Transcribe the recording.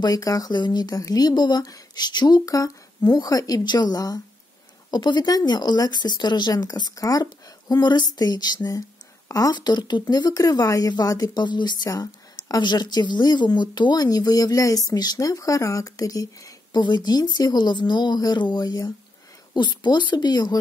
Байках Леоніда Глібова «Щука, муха і бджола». Оповідання Олекси Стороженка «Скарб» гумористичне. Автор тут не викриває вади Павлуся, а в жартівливому тоні виявляє смішне в характері й поведінці головного героя, у способі його.